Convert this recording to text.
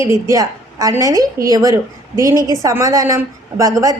విద్య అన్నది ఎవరు? దీనికి సమాధానం భగవద్.